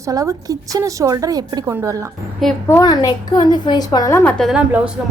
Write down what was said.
அளவு kitchen shoulder எப்படி கொண்டு வரலாம். இப்போது நான் நெக்கு வந்து ஃபினிஷ் பண்ணலாம், மற்றதெல்லாம் ப்ளவுஸில்.